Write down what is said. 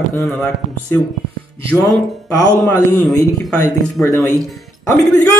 Bacana lá com o seu João Paulo Malinho, ele que faz, tem esse bordão aí. Amigo de